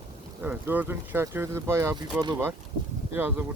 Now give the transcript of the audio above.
Evet, dördüncü çerçevede de bayağı bir balı var. Biraz da burada.